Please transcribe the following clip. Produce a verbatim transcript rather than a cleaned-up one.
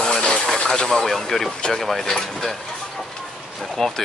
경우에는 백화점하고 연결이 무지하게 많이 되어 있는데, 네, 고맙도.